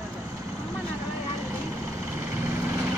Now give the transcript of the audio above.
Mana kamari anu ni?